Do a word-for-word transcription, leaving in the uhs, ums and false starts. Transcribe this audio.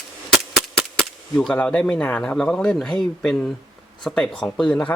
อยู่กับเราได้ไม่นานนะครับ เราก็ต้องเล่นให้เป็น step ของปืนนะครับ